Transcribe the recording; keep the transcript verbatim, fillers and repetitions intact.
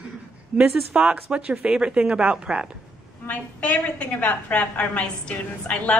Missus Fox, what's your favorite thing about prep? My favorite thing about prep are my students. I love